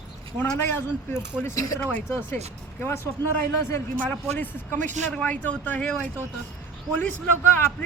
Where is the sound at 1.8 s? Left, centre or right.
Centre.